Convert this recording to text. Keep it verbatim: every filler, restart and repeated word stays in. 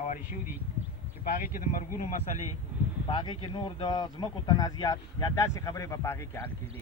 هوارې شوي دي چې په هغې کې د مرګونو مسلې، په هغې کې نور د ځمکو تنازعات یا داسې خبرې به په هغې کې حل کېدې.